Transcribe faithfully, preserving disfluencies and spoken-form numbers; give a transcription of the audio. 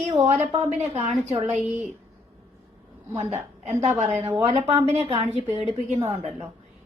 ഈ ഓലപ്പാമ്പിനെ കാണിച്ചുള്ള ഈ എന്താ എന്താ പറയുന്നത്, ഓലപ്പാമ്പിനെ കാണിച്ച് പേടിപ്പിക്കുന്നതുണ്ടല്ലോ.